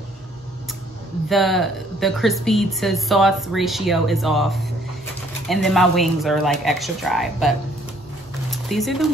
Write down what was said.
The crispy to sauce ratio is off. And then my wings are like extra dry, but these are the